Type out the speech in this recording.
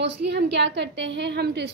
Mostly हम क्या करते हैं, हम।